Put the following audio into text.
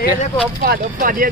ये देखो अपवाद, अपवाद, ये।